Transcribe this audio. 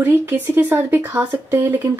पूरी किसी के साथ भी खा सकते हैं, लेकिन।